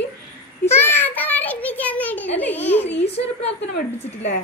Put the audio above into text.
അല്ല, ഈശ്വര പ്രാർത്ഥന പഠിപ്പിച്ചിട്ടില്ലേ?